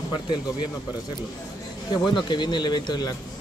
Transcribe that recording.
Parte del gobierno para hacerlo. Qué bueno que viene el evento de la